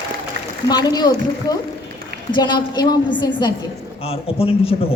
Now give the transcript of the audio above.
মাননীয় অধ্যক্ষ জনাব ইমাম হোসেন স্যারকে। আর অপোনেন্ট হিসেবে।